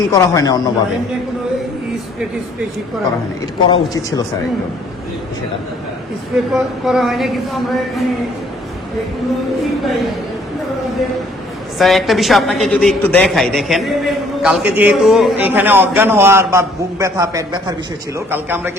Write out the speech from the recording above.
করা হয় না অন্যভাবে? এমনি কোনো স্প্রে টিস্প্রে করা করা হয়নি। এটা করা উচিত ছিল স্যার একটু সেটা। স্প্রে করা হয়নি, কিন্তু আমরা এখানে কোনো ই পাই না। স্যার, একটা বিষয় আপনাকে যদি একটু দেখাই, দেখেন কালকে যেহেতু এখানে অজ্ঞান হওয়ার বা বুক ব্যথা, পেট ব্যথার বিষয় ছিল, কালকে আমরা।